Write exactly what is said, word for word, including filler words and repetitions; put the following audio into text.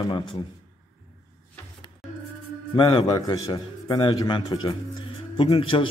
Emanet olun. Merhaba arkadaşlar, ben Ercüment Hoca. Bugünkü çalışmamız